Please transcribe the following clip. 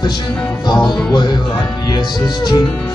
Fishing for the whale, and yes, it's cheap.